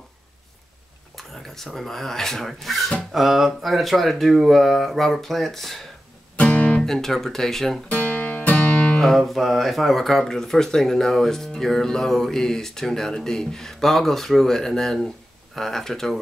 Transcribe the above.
I got something in my eye, sorry. I'm going to try to do Robert Plant's interpretation of If I Were a Carpenter. The first thing to know is your low E is tuned down to D. But I'll go through it, and then after it's over,